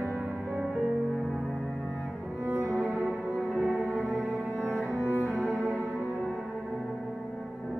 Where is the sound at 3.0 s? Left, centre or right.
Centre.